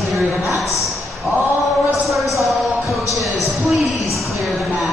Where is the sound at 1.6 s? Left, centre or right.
Centre.